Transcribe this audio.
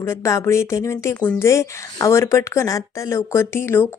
एवढ्यात बाबळी येते आणि म्हणते, गुंजे आवर पटकन, आत्ता लवकर ती लोक.